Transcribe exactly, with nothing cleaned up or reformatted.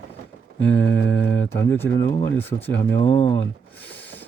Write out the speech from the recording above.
에, 단백질을 너무 많이 섭취하면.